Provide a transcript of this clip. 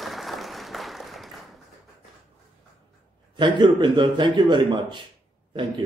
Thank you, Rupinder. Thank you very much. Thank you.